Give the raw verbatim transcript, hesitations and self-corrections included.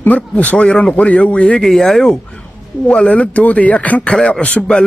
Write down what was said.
Mar buu soo yaro noqonayaa, wuu eegayaayo, waa lala doodayaa, kan kale ee cusub baa.